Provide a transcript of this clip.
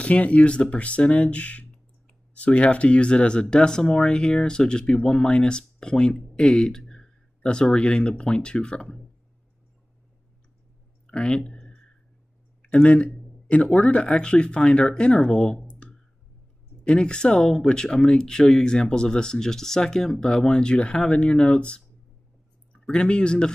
Can't use the percentage, so we have to use it as a decimal right here. So it'd just be 1 minus 0.8. That's where we're getting the 0.2 from. All right. And then in order to actually find our interval in Excel, which I'm going to show you examples of this in just a second, but I wanted you to have in your notes, we're going to be using the